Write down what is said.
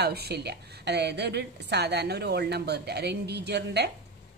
ആവശ്യമില്ല. അതായത് ഒരു സാധാരണ ഒരു ഹോൾ നമ്പറിന്റെ, ഒരു ഇൻറ്റീജറിന്റെ.